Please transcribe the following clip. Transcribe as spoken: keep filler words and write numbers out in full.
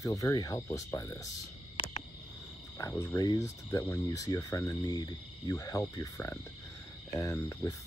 Feel very helpless by this. I was raised that when you see a friend in need, you help your friend. And with